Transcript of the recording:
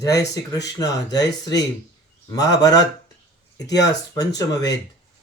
જય શ્રી કૃષ્ણ, જય શ્રી મહાભારત ઇતિહાસ પંચમ વેદ.